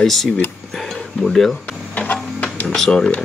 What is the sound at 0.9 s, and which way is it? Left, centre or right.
Speech, centre.